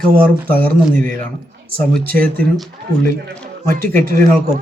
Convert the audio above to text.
മിക്കവാറും തകർന്ന നിലയിലാണ്. സമുച്ചയത്തിനു ഉള്ളിൽ മറ്റു കെട്ടിടങ്ങൾക്കൊപ്പം.